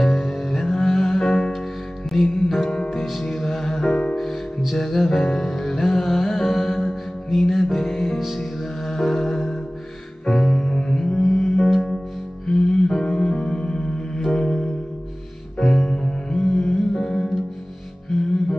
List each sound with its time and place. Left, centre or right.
0.0 s music: centre
4.2 s music: centre